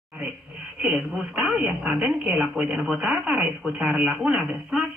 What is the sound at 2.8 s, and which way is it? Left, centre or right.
Speech, right.